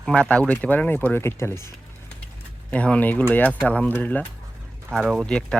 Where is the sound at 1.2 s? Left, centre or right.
Left.